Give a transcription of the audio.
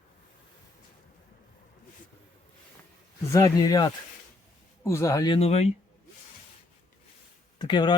Задній ряд узагалі новий. Таке враження.